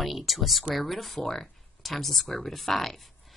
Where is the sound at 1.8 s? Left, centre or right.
Centre.